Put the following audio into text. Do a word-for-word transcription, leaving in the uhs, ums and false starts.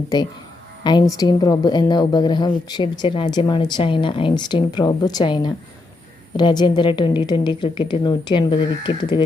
Einstein probe എന്ന ഉപഗ്രഹം വിക്ഷേപിച്ച രാജ്യമാണ് ചൈന. Einstein probe, China. രാജ്യാന്തര ട്വന്റി ട്വന്റി ക്രിക്കറ്റിൽ നൂറ്റി അൻപത് വിക്കറ്റ്.